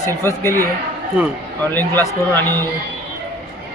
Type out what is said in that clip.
सेल्फच केली आहे online class करून आणि.